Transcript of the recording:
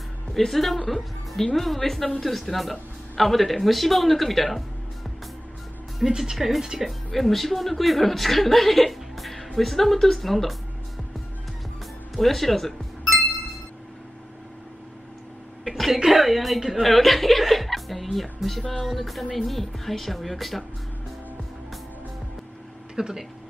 Wisdom、ん remove wisdom tooth ってなんだ？あ、待ってて、虫歯を抜くみたいな。めっちゃ近い、めっちゃ近い。え、虫歯を抜く以外は近いの？何？ Wisdom tooth ってなんだ？親知らず。正解は言わないけど。え、オッケーオッケー。いいや、虫歯を抜くために歯医者を予約した。ってことで。